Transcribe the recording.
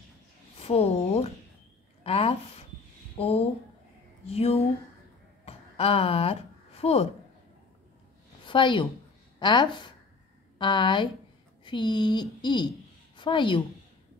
Four, FOUR, four. Five, FIVE, five.